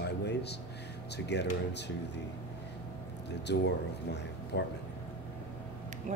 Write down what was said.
Sideways to get her into the door of my apartment.